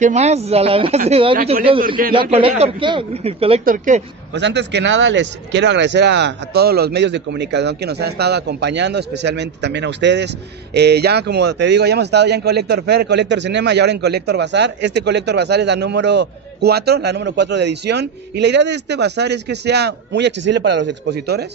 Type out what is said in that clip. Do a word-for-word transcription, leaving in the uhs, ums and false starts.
¿Qué más? A la vez, hay muchas ¿Ya Collector cosas. qué, no? ¿Ya Collector qué? ¿Collector qué? Pues antes que nada les quiero agradecer a, a todos los medios de comunicación que nos han estado acompañando, especialmente también a ustedes. Eh, ya como te digo, ya hemos estado ya en Collector Fair, Collector Cinema y ahora en Collector Bazar. Este Collector Bazar es la número cuatro, la número cuatro de edición. Y la idea de este bazar es que sea muy accesible para los expositores.